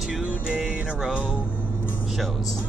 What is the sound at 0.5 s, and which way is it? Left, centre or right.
Music, centre.